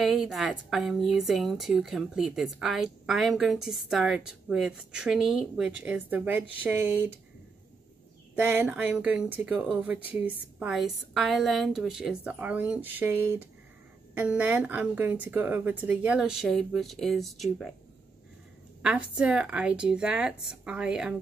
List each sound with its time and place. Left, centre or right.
0.0 s speech: centre
8.4 s speech: centre
18.8 s speech: centre